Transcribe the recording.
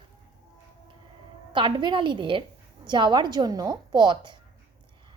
কাঠবেড়ালিদের যাওয়ার জন্য পথ।